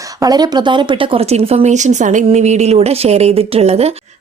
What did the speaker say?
വളരെ പ്രധാനപ്പെട്ട കുറച്ച് ഇൻഫർമേഷൻസ് ആണ് ഇന്ന് വീഡിയോയിലൂടെ ഷെയർ ചെയ്തിട്ടുള്ളത്.